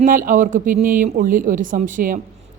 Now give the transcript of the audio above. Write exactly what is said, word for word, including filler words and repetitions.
എന്നാൽ അവർക്ക് പിന്നെയും ഉള്ളിൽ ഒരു സംശയം.